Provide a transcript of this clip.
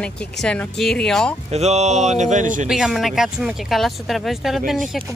Εκεί ξένο κύριο. Εδώ ανεβαίνεις. Πήγαμε να κάτσουμε και καλά στο τραπέζι του, αλλά δεν είχε.